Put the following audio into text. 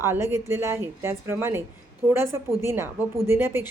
आलं घेतलेलं आहे. त्याचप्रमाणे थोडासा पुदिना व पुदिन्यापेक्षा.